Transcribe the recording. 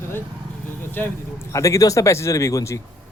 आता किती वाजता पॅसेंजर भिगवणची?